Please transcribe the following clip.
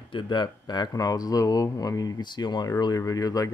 Did that back when I was little. I mean, you can see on my earlier videos I